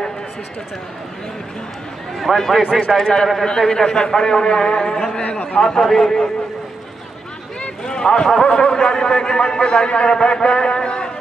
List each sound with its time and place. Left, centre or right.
2.1 s a man's voice: centre
5.2 s a man's voice: left
5.5 s a man's voice: centre
7.8 s a sound: centre
8.5 s a man's voice: left